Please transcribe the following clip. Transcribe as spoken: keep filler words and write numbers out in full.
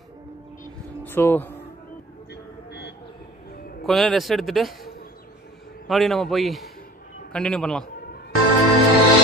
So கொஞ்ச நேரம் rest எடுத்துகிட்டு மறுபடியும் நம்ம போய் கண்டினியூ பண்ணலாம்.